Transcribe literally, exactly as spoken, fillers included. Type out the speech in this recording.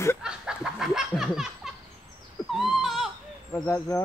Was that so?